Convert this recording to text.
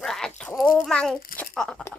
도망쳐.